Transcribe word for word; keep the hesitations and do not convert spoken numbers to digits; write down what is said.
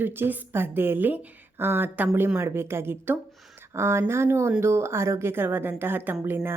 ರುಚಿ ಸ್ಪರ್ಧೆಯಲ್ಲಿ ತಂಬುಳಿ ಮಾಡಬೇಕಾಗಿತ್ತು. ನಾನು ಒಂದು ಆರೋಗ್ಯಕರವಾದಂತಹ ತಂಬುಳಿನ.